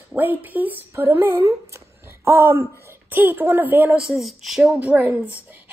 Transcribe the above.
Way piece, put them in. Take one of Vanos' children's.